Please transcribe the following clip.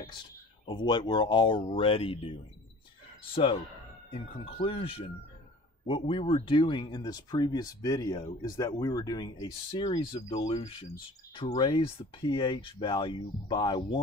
Of what we're already doing. So, in conclusion, what we were doing in this previous video is that we were doing a series of dilutions to raise the pH value by